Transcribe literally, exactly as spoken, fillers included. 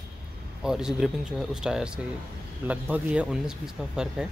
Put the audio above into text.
और इसकी ग्रिपिंग जो है उस टायर से लगभग ही है, उन्नीस बीस का फ़र्क है।